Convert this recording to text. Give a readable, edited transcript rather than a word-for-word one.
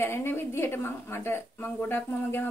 දැනෙන විදිහට මං ගොඩක් මම ගැන.